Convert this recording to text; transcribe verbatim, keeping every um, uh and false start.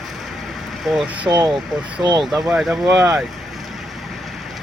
Пошел, пошел, давай, давай.